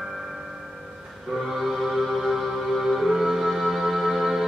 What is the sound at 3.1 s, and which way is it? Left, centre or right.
Music, centre.